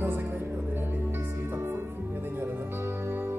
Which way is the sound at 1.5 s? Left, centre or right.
Right.